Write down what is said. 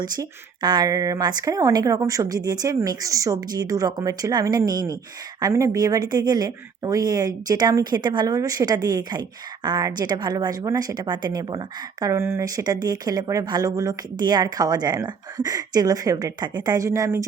বলছি। আর মাঝখানে অনেক রকম সবজি দিয়েছে, মিক্সড সবজি দু রকমের ছিল, আমি না নিইনি। আমি না বিয়েবাড়িতে গেলে ওই যেটা আমি খেতে ভালোবাসবো সেটা দিয়েই খাই, আর যেটা ভালোবাসবো না সেটা পাতে নেবো না, কারণ সেটা দিয়ে খেলে পরে ভালোগুলো দিয়ে আর খাওয়া যায় না, যেগুলো ফেভারেট থাকে। তাই জন্য আমি।